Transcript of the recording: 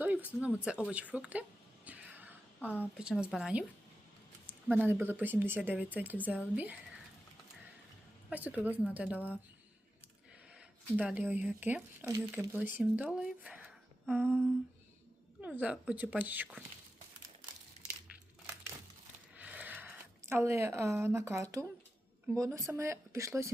В основному це овочі, фрукти. Почнемо з бананів. Банани були по 79 центів за LB. Ось тут приблизно на 3 долари. Далі огірки. Огірки були 7 доларів. Ну, за оцю пачечку. Але на карту бонусами пішло.